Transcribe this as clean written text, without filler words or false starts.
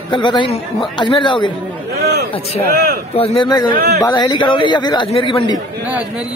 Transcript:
कल बताइए, अजमेर जाओगे? अच्छा, तो अजमेर में बालाहेली करोगे या फिर अजमेर की मंडी? नहीं, अजमेर।